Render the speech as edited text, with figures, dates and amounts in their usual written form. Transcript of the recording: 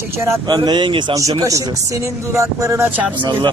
Şeker atmıyorum. Ben ne yengesi, amcamın Şu kaşık kızı. senin dudaklarına çarpsın. Allah.